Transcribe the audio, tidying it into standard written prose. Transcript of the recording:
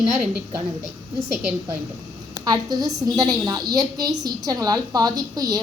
வினா ரெண்டிற்கான விடை. இது செகண்ட் பாயிண்ட். அடுத்தது சிந்தனை வினா. இயற்கை சீற்றங்களால் பாதிப்பு.